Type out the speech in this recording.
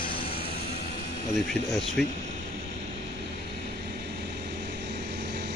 غادي يمشي لاسفي.